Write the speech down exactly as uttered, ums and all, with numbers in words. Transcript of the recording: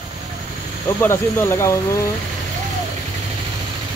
Obo da sindol laga.